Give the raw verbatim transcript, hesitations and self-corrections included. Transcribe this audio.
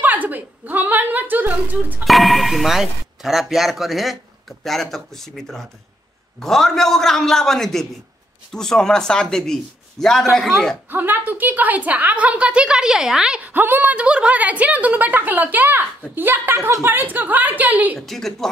बजबै घमंड में चूर हम चूर छ। देखी माय, थोड़ा प्यार करे है तो प्यारे तक कुछ सीमित रहता है। घर में ओकरा हम लावा नहीं देबी, तू सब हमरा साथ देबी, याद रख ले। हमरा तू की कहै छै? आब हम कथी करियै? आय हमहूँ मजबूर भ जाइ छी ने दुनू बेटा के लके, एकटा के हम परिच के घर केली। ठीक है तू।